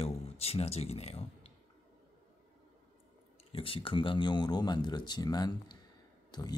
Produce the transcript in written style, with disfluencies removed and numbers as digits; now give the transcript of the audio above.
매우 친화적이네요. 역시 건강용으로 만들었지만 또